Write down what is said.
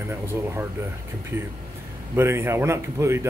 That was a little hard to compute. But anyhow, we're not completely done.